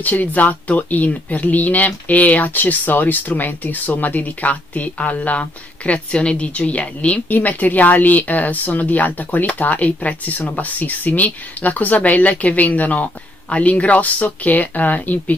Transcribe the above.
Specializzato in perline e accessori, strumenti insomma dedicati alla creazione di gioielli. I materiali sono di alta qualità e i prezzi sono bassissimi. La cosa bella è che vendono all'ingrosso che in